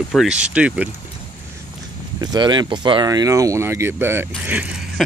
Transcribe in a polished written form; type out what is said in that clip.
Pretty stupid if that amplifier ain't on when I get back.